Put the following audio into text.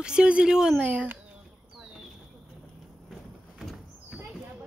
Все зеленое.